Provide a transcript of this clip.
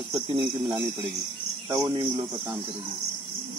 पत्ती नीम की मिलानी पड़ेगी, तब वो नीम ग्लो का काम करेगी।